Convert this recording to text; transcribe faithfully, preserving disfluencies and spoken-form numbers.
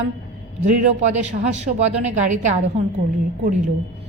দৃঢ়পদে সহাস্য বদনে গাড়িতে আরোহণ করিল।